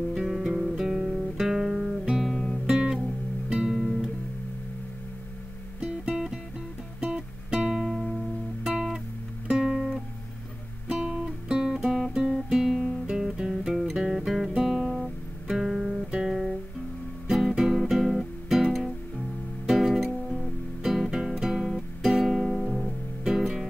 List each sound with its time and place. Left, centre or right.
0.1 s music: centre
2.2 s guitar: centre
2.6 s music: centre
5.8 s music: centre
8.6 s guitar: centre
13.1 s music: centre
14.6 s guitar: centre
15.4 s music: centre